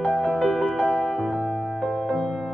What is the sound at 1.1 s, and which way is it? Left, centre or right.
Music, centre.